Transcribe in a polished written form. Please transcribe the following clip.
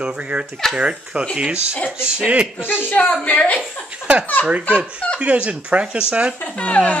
Over here at the carrot cookies. Jeez. Good job, Mary. That's very good. You guys didn't practice that?